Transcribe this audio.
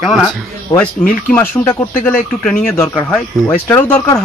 কেননা মিল্কি মাশরুমটা করতে গেলে একটু ট্রেনিংয়ের দরকার হয়, ওয়েস্টারও দরকার।